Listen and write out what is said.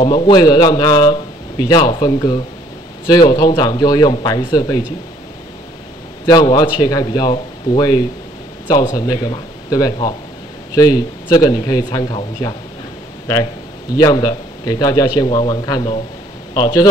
我们为了让它比较好分割，所以我通常就会用白色背景，这样我要切开比较不会造成那个嘛，对不对？好，所以这个你可以参考一下。来，一样的，给大家先玩玩看哦。好，就是。